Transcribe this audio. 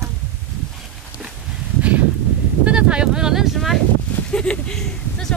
哎呀，这个草有朋友认识吗？这是。